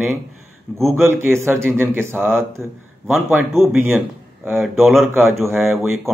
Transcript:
ने गूगल के search engine के साथ 1.2 बिलियन डॉलर का जो है वो एक।